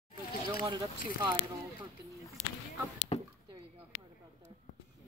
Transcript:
But you don't want it up too high, it'll hurt the knees. There you go, right about there.